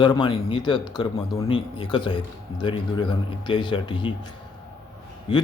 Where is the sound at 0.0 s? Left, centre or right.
Centre.